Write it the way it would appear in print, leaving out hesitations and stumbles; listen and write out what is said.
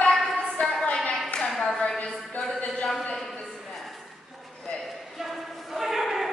Back to the start line next time, Barbara. Just go to the jump that you just missed. Good. Jump. Over here, over here.